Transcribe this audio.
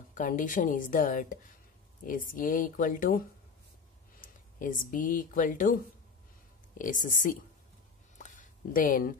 Condition is that SA equal to SB equal to SC. Then